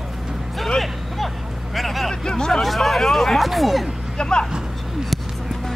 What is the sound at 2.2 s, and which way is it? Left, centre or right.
Hubbub, left.